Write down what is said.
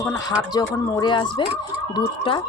Half যখন মরে আসবে দুধটা।